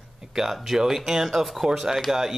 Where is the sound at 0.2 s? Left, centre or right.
Centre.